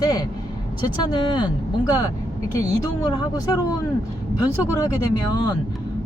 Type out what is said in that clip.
제 차는 뭔가 이렇게 이동을 하고 새로운 변속을 하게 되면.